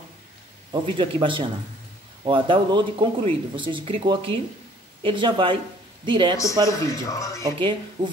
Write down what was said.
Ó o vídeo aqui baixando. Ó, download concluído. Você clicou aqui, ele já vai direto para o vídeo, ok?